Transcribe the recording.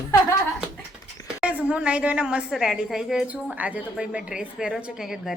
હું નહીં ધોઈને મસ્ત રેડી થઈ ગઈ છું. આજે તો ભાઈ મેં ડ્રેસ પહેર્યો છે, કેમ કે ઘરે.